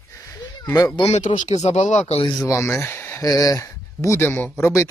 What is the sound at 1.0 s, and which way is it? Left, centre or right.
Speech, left.